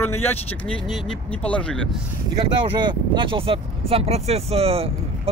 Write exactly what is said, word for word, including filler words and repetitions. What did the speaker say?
Ящичек не, не, не, не положили. И когда уже начался сам процесс.